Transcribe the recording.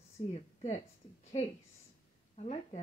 See if that's the case. I like that.